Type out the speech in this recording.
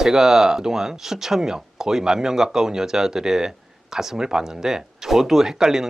제가 그동안 수천 명, 거의 10,000명 가까운 여자들의 가슴을 봤는데 저도 헷갈리는